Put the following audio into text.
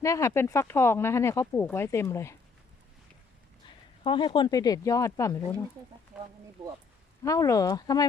เนี่ยค่ะ เป็นฟักทองนะคะ เนี่ยเขาปลูกไว้เต็มเลย เขาให้คนไปเด็ดยอดป่ะไม่รู้เนาะ ไม่ใช่ฟักทองอันนี้บวบ เอ้าเหรอทำไม